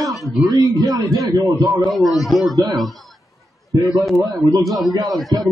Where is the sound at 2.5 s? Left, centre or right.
Right.